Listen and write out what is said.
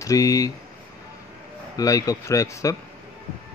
3 like a fraction.